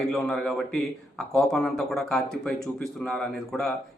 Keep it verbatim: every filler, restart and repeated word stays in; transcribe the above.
లో ఉన్నారు కాబట్టి ఆ కోపాన్నంతా కూడా కార్తీపై చూపిస్తున్నారు అనేది కూడా.